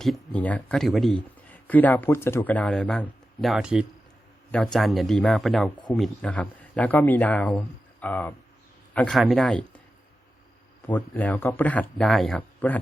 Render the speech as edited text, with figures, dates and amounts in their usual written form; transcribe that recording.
ทิตย์อย่างเงี้ยก็ถือว่าดี คือดาวพุธจะถูกกับดาวอะไรบ้าง ดาวอาทิตย์ ดาวจันทร์เนี่ยดีมากเป็นดาวคู่มิตรนะครับ แล้วก็มีดาว อังคารไม่ได้ พุธแล้วก็พฤหัสได้ครับพฤหัส